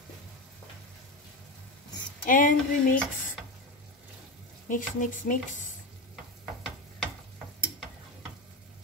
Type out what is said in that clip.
And we mix. Mix, mix, mix.